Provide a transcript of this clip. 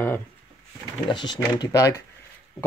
I think that's just an empty bag.